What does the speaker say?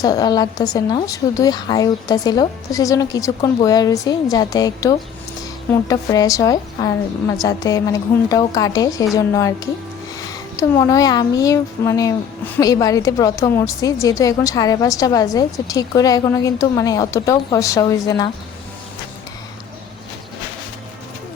লাগতেছে না, শুধুই হাই উঠতেছিল। তো সেজন্য কিছুক্ষণ বয়া রয়েছি যাতে একটু মুডটা ফ্রেশ হয় আর যাতে মানে ঘুমটাও কাটে সেই জন্য আর কি। তো মনে হয় আমি মানে এই বাড়িতে প্রথম উঠছি, যেহেতু এখন 5:30 বাজে, তো ঠিক করে এখনও কিন্তু মানে অতটাও ফর্সা হয়েছে না।